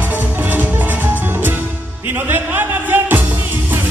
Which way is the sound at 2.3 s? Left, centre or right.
Right.